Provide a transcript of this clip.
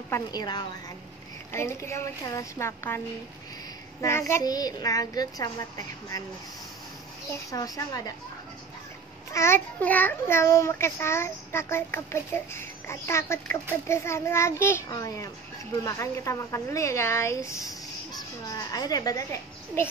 Pan Irawan. Kali ini kita mau challenge makan nasi, nugget sama teh manis. Ya. Sausnya nggak ada. Saus nggak mau pakai saus, takut kepedesan lagi. Oh ya, sebelum makan kita makan dulu ya guys. Bismillah. Ayo deh, badan deh.